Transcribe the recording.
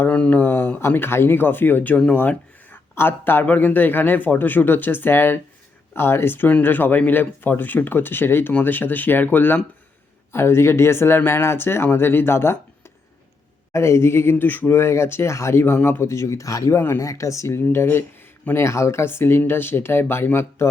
কারণ আমি খাইনি কফি ওর জন্য। আর আর তারপর কিন্তু এখানে ফটোশ্যুট হচ্ছে, স্যার আর স্টুডেন্টরা সবাই মিলে ফটোশ্যুট করছে, সেটাই তোমাদের সাথে শেয়ার করলাম। আর ওইদিকে DSLR man আছে, আমাদেরই দাদা। আর এইদিকে কিন্তু শুরু হয়ে গেছে হাঁড়ি ভাঙা প্রতিযোগিতা। হাঁড়ি ভাঙা না, একটা সিলিন্ডারে, মানে হালকা সিলিন্ডার, সেটায় বাড়ি মারতে।